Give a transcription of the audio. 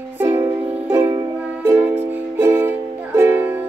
Selling wax and the